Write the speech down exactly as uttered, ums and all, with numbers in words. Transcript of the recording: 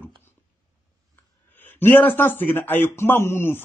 Ni Rasta seginna, a ye kuma minnu fɔ.